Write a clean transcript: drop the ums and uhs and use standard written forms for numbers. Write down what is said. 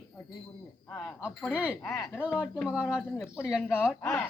அப்படி திருதராட்டிய மகாராஜன் எப்படி என்றால்.